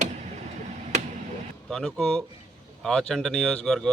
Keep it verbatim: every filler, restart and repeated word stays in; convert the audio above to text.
తణుకు ఆచంట నియోజకవర్గ.